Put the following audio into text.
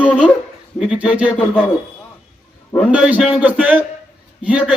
హిందువులు మీకు జై జై కొడతారు. రెండో విషయానికి వస్తే ఈ యొక్క